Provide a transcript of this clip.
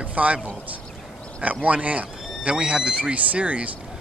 5 volts at 1 amp. Then we have the 3 series.